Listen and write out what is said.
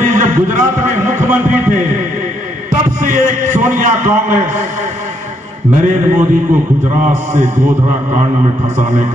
जब गुजरात में मुख्यमंत्री थे तब से एक सोनिया कांग्रेस नरेंद्र मोदी को गुजरात से गोधरा कांड में फंसाने।